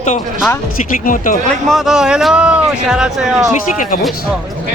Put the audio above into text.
To. Ha? Si Click Moto. Click Moto, hello! Shoutout sa'yo. May sticker ka, boss? Oh.